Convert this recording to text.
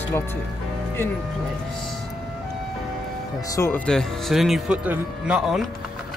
Slot it in place. That's sort of there. So then you put the nut on.